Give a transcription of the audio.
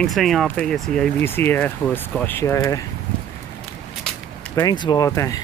Banks हैं यहाँ पे, ये CIBC है, वो स्कॉशिया है, बैंक्स बहुत हैं।